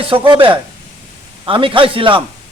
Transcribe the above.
কবে? আমি খাইছিলাম।